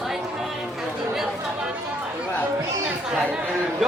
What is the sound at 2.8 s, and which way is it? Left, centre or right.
Chatter, centre.